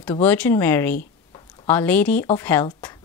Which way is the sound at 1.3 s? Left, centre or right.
Centre.